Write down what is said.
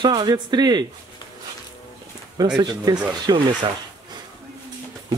Așa, aveți trei. Vreau să citesc și un mesaj.